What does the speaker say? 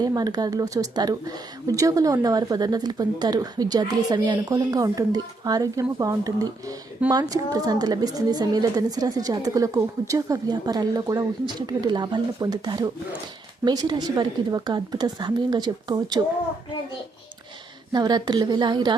మార్గాల్లో చూస్తారు. ఉద్యోగంలో ఉన్నవారు పదోన్నతులు పొందుతారు. విద్యార్థుల సమయం అనుకూలంగా ఉంటుంది. ఆరోగ్యము బాగుంటుంది. మానసిక ప్రశాంతత లభిస్తుంది. సమయంలో ధనుసు రాశి జాతకులకు ఉద్యోగ వ్యాపారాల్లో కూడా ఊహించినటువంటి లాభాలను పొందుతారు. మేషరాశి వారికి ఇది ఒక అద్భుత సమయంగా చెప్పుకోవచ్చు. నవరాత్రుల వేళ ఈ